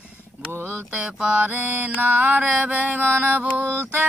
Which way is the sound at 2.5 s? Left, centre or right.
Right.